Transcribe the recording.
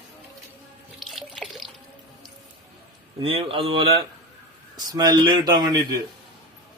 ഇനി അതുപോലെ സ്മെല്ല് കിട്ടാൻ വേണ്ടിയിട്ട്.